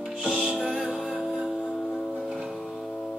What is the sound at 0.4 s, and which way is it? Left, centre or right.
Music, centre.